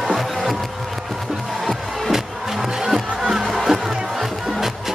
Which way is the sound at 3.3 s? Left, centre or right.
Centre.